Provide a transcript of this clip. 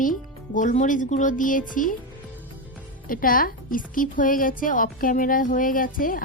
গোলমরিচ গুঁড়ো দিয়েছি, এটা স্কিপ হয়ে গেছে, অফ ক্যামেরায় হয়ে গেছে।